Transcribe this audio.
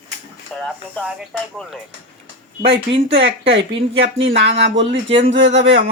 Sir, আপনি তো আগেরটাই বললেন। ভাই, পিন তো একটাই, পিন কি আপনি না না বললেই চেঞ্জ হয়ে যাবে?